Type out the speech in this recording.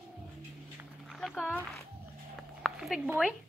Look, a big boy.